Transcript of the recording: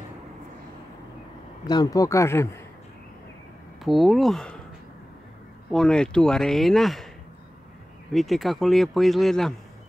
Da vam pokažem Pulu. Ono je tu arena. Vidite kako lijepo izgleda.